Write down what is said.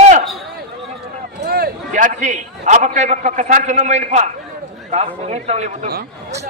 George ఆ పక్క ఈ పక్క ఒక్కసారి సున్నం పోయింది పా. పొంగిస్తాం లేకపోతే.